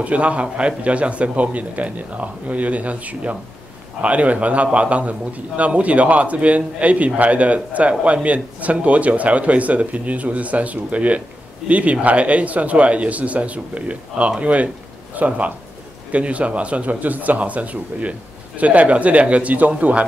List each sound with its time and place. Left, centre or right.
0.0 s speech: right